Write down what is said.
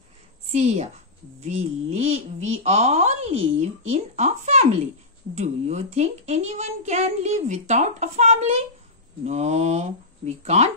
See here, we all live in a family. Do you think anyone can live without a family? No, we can't.